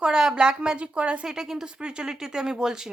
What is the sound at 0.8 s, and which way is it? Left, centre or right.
Speech, right.